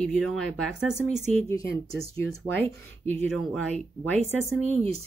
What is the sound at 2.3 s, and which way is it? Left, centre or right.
Speech, centre.